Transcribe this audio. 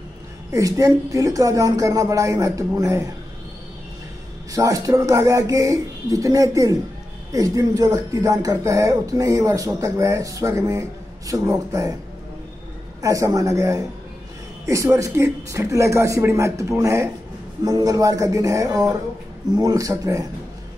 इस दिन तिल का दान करना बड़ा ही महत्वपूर्ण है। शास्त्रों में कहा गया कि जितने तिल इस दिन जो व्यक्ति दान करता है उतने ही वर्षों तक वह स्वर्ग में सुख भोगता है, ऐसा माना गया है। इस वर्ष की षटतिला एकादशी बड़ी महत्वपूर्ण है। मंगलवार का दिन है और मूल नक्षत्र है।